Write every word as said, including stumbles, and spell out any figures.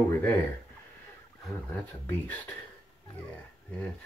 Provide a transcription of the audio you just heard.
Over there. Oh, that's a beast. Yeah, that's